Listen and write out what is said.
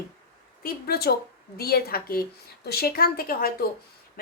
তীব্র চোখ দিয়ে থাকে, তো সেখান থেকে হয়তো।